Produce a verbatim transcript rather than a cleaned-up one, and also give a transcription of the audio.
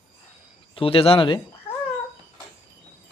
तू उद्या जाणार आहे?